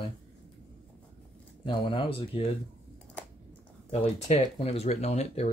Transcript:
Now, when I was a kid, LA Tech, when it was written on it, there were